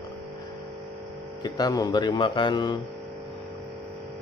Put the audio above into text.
Kita memberi makan.